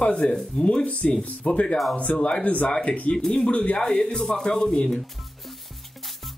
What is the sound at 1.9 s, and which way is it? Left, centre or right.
Speech, left.